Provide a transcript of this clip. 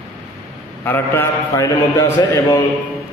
আর একটা ফাইলের মধ্যে আছে এবং।